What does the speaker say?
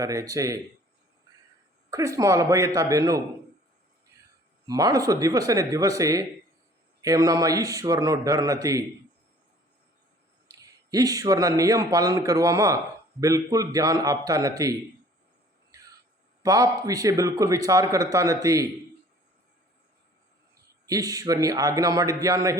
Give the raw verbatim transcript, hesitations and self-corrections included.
કરે છે. ખ્રિસ્તમાં ભાઈ તથા બહેનો, માણસો દિવસે ને દિવસે એમનામાં ઈશ્વરનો ડર નથી. ઈશ્વરના નિયમ પાલન કરવામાં બિલકુલ ધ્યાન આપતા નથી. પાપ વિશે બિલકુલ વિચાર કરતા નથી. ઈશ્વરની આજ્ઞા માટે ધ્યાન નહીં.